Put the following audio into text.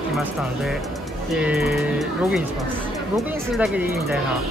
来ましたので、ログインします。ログインするだけでいいみたいな。